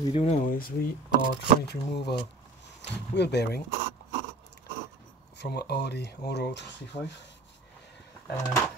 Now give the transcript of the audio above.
We do now is we are trying to remove a wheel bearing from an Audi Allroad C5.